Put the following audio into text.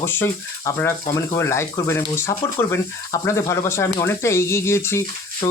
অবশ্যই আপনারা কমেন্ট করবেন, লাইক করবেন এবং সাপোর্ট করবেন। আপনাদের ভালোবাসায় আমি অনেকটা এগিয়ে গিয়েছি। তো।